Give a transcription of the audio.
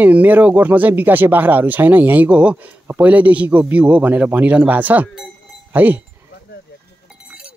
मेरो गोठमा चाहिँ विकासे बाख्राहरू छैन, यहीँको हो, पहिल्यैदेखिको बिउ हो भनेर भनिरहनु भएको छ है।